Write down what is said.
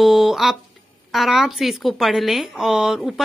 तो आप आराम से इसको पढ़ लें और ऊपर।